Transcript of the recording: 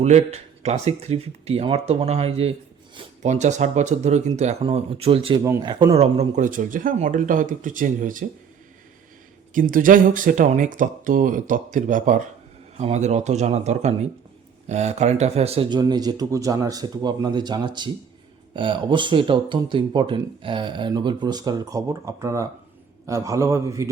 Bullet classic 350 আমার তো মনে হয় যে 50-60 বছর ধরে কিন্তু এখনও চলছে এবং এখনও রমরম করে চলছে। হ্যাঁ, মডেলটা হয়তো একটু চেঞ্জ হয়েছে, কিন্তু যাই হোক, সেটা অনেক তত্ত্বের ব্যাপার, আমাদের অত জানার দরকার নেই। কারেন্ট অ্যাফেয়ার্সের জন্য যেটুকু জানার সেটুকু আপনাদের জানাচ্ছি। অবশ্যই এটা অত্যন্ত ইম্পর্টেন্ট নোবেল পুরস্কারের খবর। আপনারা ভালোভাবে ভিডিও।